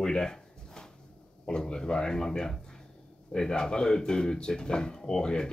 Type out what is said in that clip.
Guide. Oli muuten hyvää englantia. Eli täältä löytyy nyt sitten ohjeet.